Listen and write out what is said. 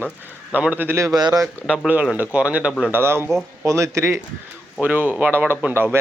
നമ്മുടെ ഇതിൽ വേറെ ഡബിളുകളുണ്ട്, കുറഞ്ഞ ഡബിളുണ്ട്. അതാകുമ്പോൾ ഒന്ന് ഇത്തിരി ഒരു വടവടപ്പുണ്ടാവും.